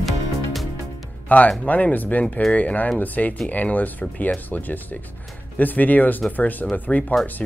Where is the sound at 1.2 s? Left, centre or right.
Left.